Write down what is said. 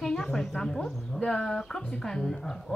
Kenya, for example, the crops you can